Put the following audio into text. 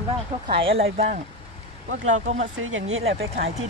ว่าเขาขายอะไรบ้าง พวกเราก็มาซื้ออย่างนี้แหละไปขายที่